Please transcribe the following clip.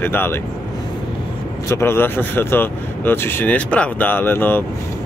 Dalej. Co prawda to oczywiście nie jest prawda, ale no.